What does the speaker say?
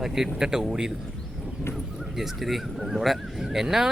അതൊക്കെ ഇട്ടിട്ട് ഓടിയത്. ജസ്റ്റ് ഇത് ഒന്നുകൂടെ എന്നാണ്.